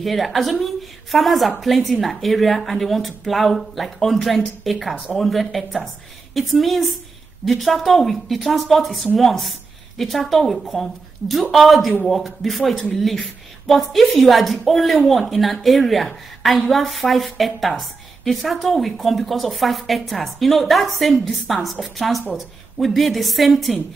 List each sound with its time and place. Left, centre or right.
0.0 s a woman's voice: centre